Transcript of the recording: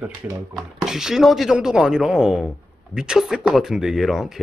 좋게 나올 거예요. 시너지 정도가 아니라 미쳤을 것 같은데 얘랑.